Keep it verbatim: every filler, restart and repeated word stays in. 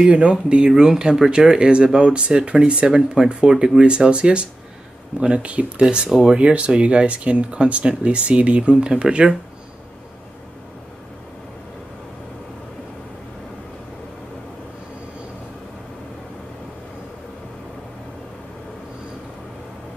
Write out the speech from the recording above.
You know, the room temperature is about say twenty-seven point four degrees Celsius. I'm gonna keep this over here so you guys can constantly see the room temperature.